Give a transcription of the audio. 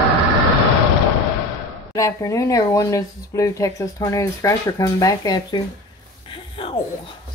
Good afternoon, everyone. This is Blue Texas Tornado Scratcher coming back at you. Ow.